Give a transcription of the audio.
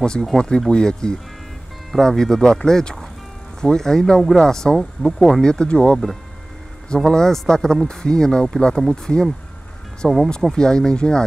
Conseguiu contribuir aqui para a vida do Atlético foi a inauguração do corneta de obra. O pessoal fala, ah, a estaca está muito fina, o pilar está muito fino. Só vamos confiar aí na engenharia.